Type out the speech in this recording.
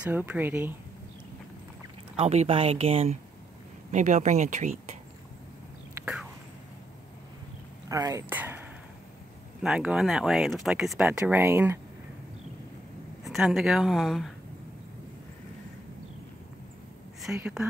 So pretty. I'll be by again. Maybe I'll bring a treat. Cool. All right. Not going that way. It looks like it's about to rain. It's time to go home. Say goodbye.